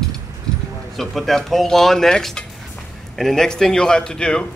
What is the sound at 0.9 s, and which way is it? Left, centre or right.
A man's voice, centre.